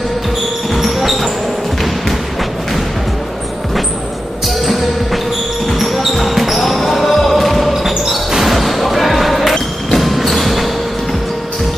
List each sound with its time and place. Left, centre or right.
0.7 s basketball bounce: centre
5.7 s basketball bounce: centre
9.9 s a sound: centre